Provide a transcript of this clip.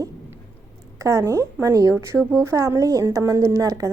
కానీ మన YouTube family ఎంతమంది ఉన్నారు కదా.